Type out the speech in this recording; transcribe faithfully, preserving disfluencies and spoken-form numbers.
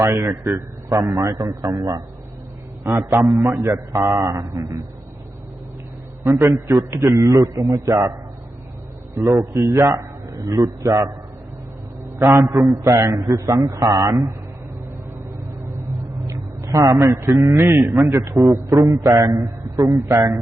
นะคือความหมายของคำว่า อาตัมมยตา มันเป็นจุดที่จะหลุดออกมาจาก โลกียะหลุดจาก การปรุงแต่งคือสังขาร ถ้าไม่ถึงนี่มันจะถูกปรุงแต่งปรุงแต่ง